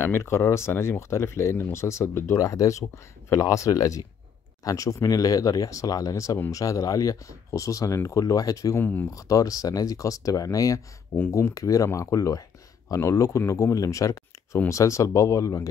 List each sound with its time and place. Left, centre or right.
0.0 s speech: left
8.7 s speech: left
9.0 s speech: left